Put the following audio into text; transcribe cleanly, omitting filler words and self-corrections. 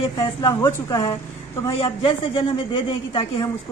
ये फैसला हो चुका है, तो भाई आप जल्द से जल्द हमें दे दें कि ताकि हम उसको।